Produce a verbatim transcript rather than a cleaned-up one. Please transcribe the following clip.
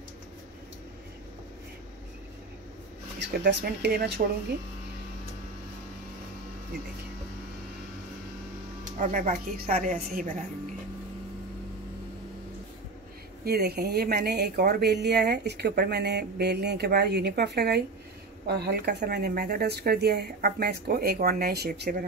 इसको दस मिनट के लिए मैं छोड़ूंगी। ये देखिए, और मैं बाकी सारे ऐसे ही बना लूँगी। ये देखें, ये मैंने एक और बेल लिया है। इसके ऊपर मैंने बेलने के बाद यूनिपफ लगाई और हल्का सा मैंने मैदा डस्ट कर दिया है। अब मैं इसको एक और नए शेप से बना।